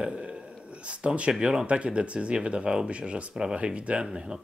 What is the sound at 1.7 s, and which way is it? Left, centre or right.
Speech, right.